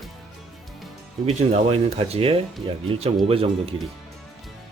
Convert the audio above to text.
여기 지금 나와 있는 가지의 약 1.5배 정도 길이.